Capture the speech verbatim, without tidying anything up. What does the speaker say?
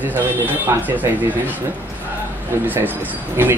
Available, पाँच छः sizes हैं इसमें, जो भी साइज ले सकते हैं।